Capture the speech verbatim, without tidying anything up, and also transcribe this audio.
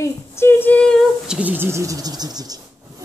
Choo choo.